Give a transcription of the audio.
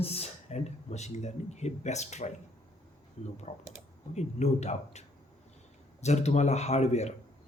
And machine learning हे best Raheel, no problem, okay, no doubt. जर तुम्हाला hardware.